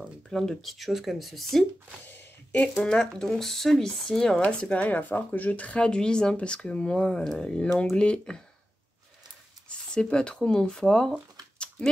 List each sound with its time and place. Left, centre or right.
0.3 s speech: centre
2.0 s a sound: left
2.7 s speech: centre
4.5 s speech: left
9.7 s speech: centre
11.5 s a sound: centre